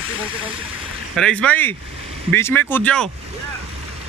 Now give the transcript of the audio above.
Rice भाई, बीच में कूद जाओ।